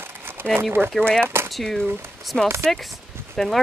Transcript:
And then you work your way up to small sticks, then large.